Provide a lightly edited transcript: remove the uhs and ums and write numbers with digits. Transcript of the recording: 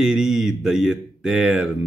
Querida e eterna.